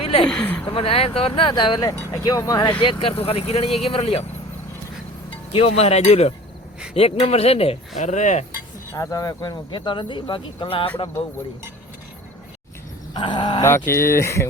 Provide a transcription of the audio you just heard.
લે, તમને આ તો ના જ આવે. લે, આ કેવો મહારાજ, ચેક કર તું ખાલી. કિરણીએ કેમેરો લ્યો, કેવો મહારાજ જોઈ લો, એક નંબર છે ને? અરે, આ તો હવે કોઈ કહેતો નથી, બાકી કલા આપણા બહુ બળી. બાકી.